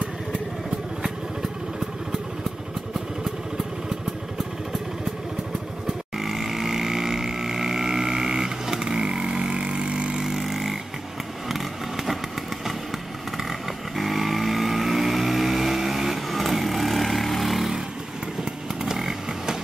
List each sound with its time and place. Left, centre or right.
1.0 s motorcycle: centre
5.9 s vehicle: centre; by 10.1 s right
10.1 s vehicle: centre
13.4 s vehicle: centre
18.4 s chainsaw: right